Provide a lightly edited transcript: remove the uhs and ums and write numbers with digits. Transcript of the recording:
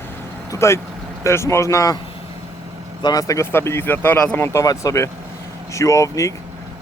Tutaj też można zamiast tego stabilizatora zamontować sobie siłownik.